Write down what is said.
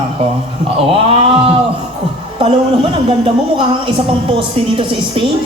Ako. Wow! Kala mo naman, ang ganda mo. Mukha kang isa pang poste dito sa stage.